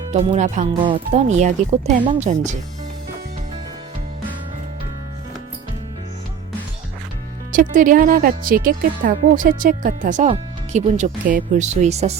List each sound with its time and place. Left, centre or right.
0.1 s speech: right
7.5 s speech: right